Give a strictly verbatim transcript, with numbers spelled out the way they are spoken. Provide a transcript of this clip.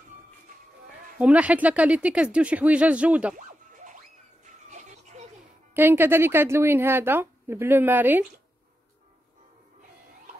ومن ناحية la qualité كتديو شي حويجات جوده. كاين كذلك هاد اللوين هذا ال bleu marine.